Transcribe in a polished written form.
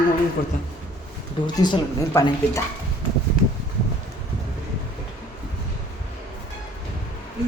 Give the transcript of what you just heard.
కొడతాను. డోర్ తీసాను, పని అయిపోద్దా.